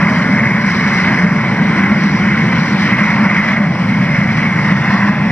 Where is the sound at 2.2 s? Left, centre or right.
Left.